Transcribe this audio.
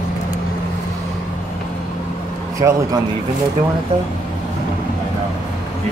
See how like uneven they're doing it though? I know.